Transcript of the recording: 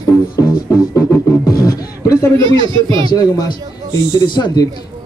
Pero esta vez lo voy a hacer para hacer algo más interesante.